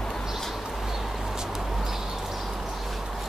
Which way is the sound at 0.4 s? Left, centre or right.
Centre.